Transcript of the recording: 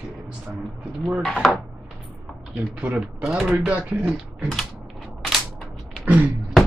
Okay, this time it did work. You can put a battery back in.